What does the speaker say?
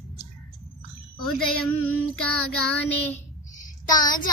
ఉదయం కాగానే తాజా.